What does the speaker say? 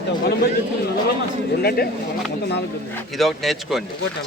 ఇది ఒకటి నేర్చుకోండి.